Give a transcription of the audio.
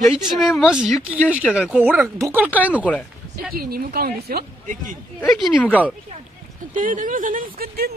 いや、一面マジ雪景色やから、これ俺らどっから帰んのこれ。駅に向かうんですよ。駅に向かう。だって、だからさん何作ってんの。